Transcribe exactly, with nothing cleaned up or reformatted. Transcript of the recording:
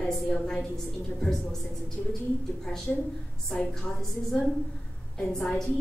S C L ninety's interpersonal sensitivity, depression, psychoticism, anxiety,